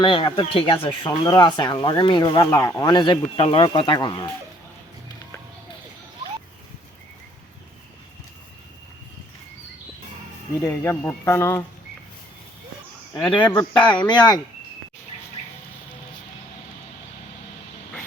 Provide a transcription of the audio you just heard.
মেয়ে তো ঠিক আছে, সুন্দর আছে, আর লগে মিলবে ভালো। অনে যে বুটটার লগে কথা কম। কি রে, এটা বুটটা ন? এরে বুটটা, এমনি আয়।